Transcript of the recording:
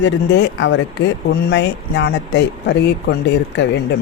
இருந்தே அவருக்கு உண்மை ஞானத்தை பருகிக் கொண்டு இருக்க வேண்டும்.